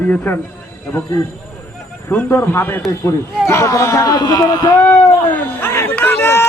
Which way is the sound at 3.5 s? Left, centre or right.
Left.